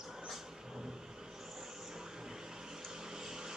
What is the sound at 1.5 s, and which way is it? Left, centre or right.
Vehicle, centre.